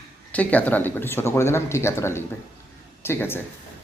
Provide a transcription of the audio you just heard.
ঠিক এতটা লিখবে, একটু ছোটো করে দিলাম, ঠিক এতটা লিখবে, ঠিক আছে।